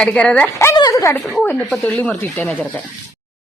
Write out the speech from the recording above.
കടിക്കരുത്, എന്റെ ദേഹത്ത് കടിക്കും. ഓ, എന്നിപ്പോ തുള്ളി മുറിച്ചിട്ടേനെ ചെറുക്കൻ.